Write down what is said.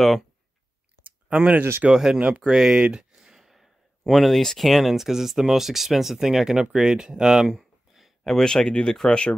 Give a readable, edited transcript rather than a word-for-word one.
So I'm going to just go ahead and upgrade one of these cannons because it's the most expensive thing I can upgrade. I wish I could do the crusher.